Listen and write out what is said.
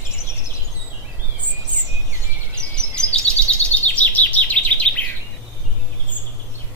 (no speech)